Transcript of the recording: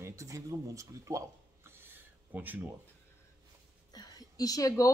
Vindo do mundo espiritual. Continua. E chegou.